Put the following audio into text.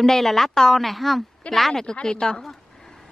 Đây là lá to này không? Lá này cực kỳ to.